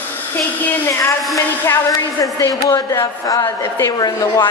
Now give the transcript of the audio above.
Take in as many calories as they would if they were in the wild.